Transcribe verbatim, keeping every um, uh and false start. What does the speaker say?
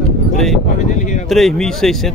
três mil e seiscentos.